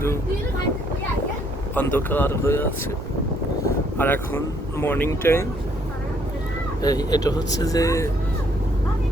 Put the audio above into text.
অন্ধকার হয়ে আছে। আর এখন মর্নিং টাইম। এটা হচ্ছে যে।